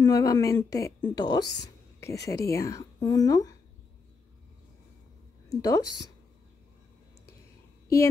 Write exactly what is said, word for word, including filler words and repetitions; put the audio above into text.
Nuevamente dos, que sería uno, dos. Y